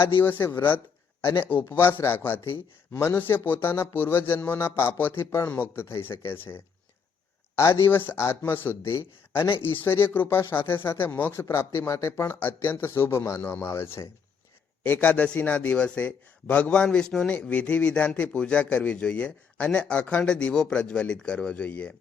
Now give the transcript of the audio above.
આ દિવસે વ્રત અને ઉપવાસ રાખવાથી મનુષ્ય પોતાના પૂર્વજન્મોના પાપોથી પણ મુક્ત થઈ શકે છે. આ દિવસ આત્મશુદ્ધિ અને ઈશ્વરીય કૃપા સાથે સાથે મોક્ષ પ્રાપ્તિ માટે પણ અત્યંત શુભ માનવામાં આવે છે. એકાદશીના દિવસે ભગવાન વિષ્ણુની વિધિ વિધાનથી પૂજા કરવી જોઈએ અને અખંડ દીવો પ્રજ્વલિત કરવો જોઈએ.